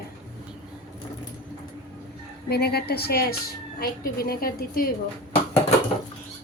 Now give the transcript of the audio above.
ভিনেগারটা শেষ, আর একটু ভিনেগার দিতে হইব।